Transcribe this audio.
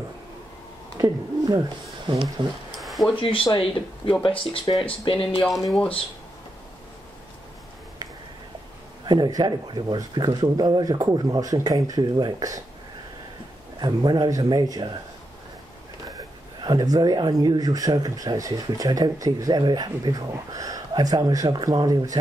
Didn't, no. What do you say your best experience of being in the army was? I know exactly what it was, because although I was a quartermaster and came through the ranks, and when I was a major, under very unusual circumstances, which I don't think has ever happened before, I found myself commanding a